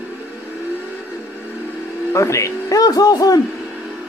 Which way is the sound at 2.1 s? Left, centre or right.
Left.